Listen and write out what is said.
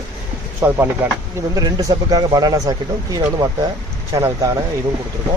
So அது பண்ணிக்கலாம். இது வந்து ரெண்டு சப்புக்காக பனானா சாக்கெட்டும் கீழே வந்து மற்ற சேனலுக்கான இதுவும் கொடுத்துருக்கோம்.